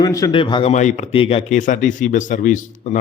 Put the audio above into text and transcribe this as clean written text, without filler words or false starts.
കൺവെൻഷന്റെ ഭാഗമായി പ്രത്യേക KSRTC bus service.